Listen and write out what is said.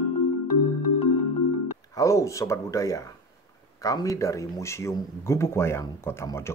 Halo Sobat Budaya, kami dari Museum Gubug Wayang Kota Mojokerto.